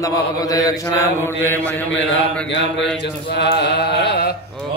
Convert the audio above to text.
नमो भगवते दक्षिणामूर्तये मह्यं मेधां प्रज्ञां प्रयच्छ स्वाहा।